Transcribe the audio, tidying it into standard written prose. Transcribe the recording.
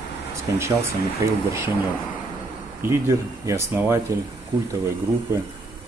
Скончался Михаил Горшенев, лидер и основатель культовой группы.